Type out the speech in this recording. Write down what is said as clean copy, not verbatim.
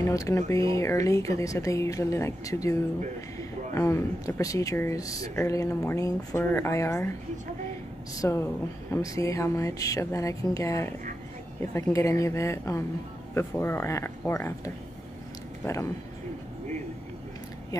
I know it's gonna be early because they said they usually like to do the procedures early in the morning for IR. So I'm gonna see how much of that I can get, if I can get any of it before or after. But yeah.